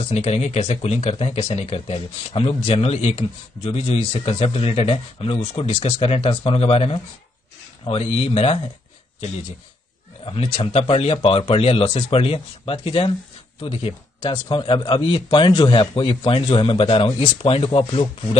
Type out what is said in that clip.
नहीं करेंगे, कैसे कूलिंग करते हैं कैसे नहीं करते हैं। अभी हम लोग जनरल एक जो भी जो इससे कंसेप्ट रिलेटेड है हम लोग उसको डिस्कस कर रहे हैं ट्रांसफार्मर के बारे में। और ये मेरा, चलिए जी, हमने क्षमता पढ़ लिया, पावर पढ़ लिया, लॉसेस पढ़ लिया। बात की जाए तो देखिए ट्रांसफार्मर, अब ये पॉइंट जो है आपको, ये पॉइंट जो है मैं बता रहा हूँ, इस पॉइंट को आप लोग पूरा।